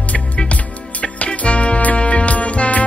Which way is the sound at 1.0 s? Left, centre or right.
Left.